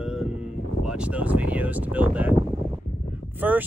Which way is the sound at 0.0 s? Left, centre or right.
Centre.